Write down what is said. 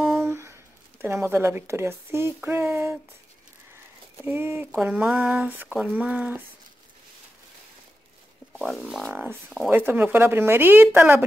Tenemos de la Victoria's Secret. ¿Y cuál más? ¿Cuál más? ¿Cuál más? Oh, esta me fue la primerita.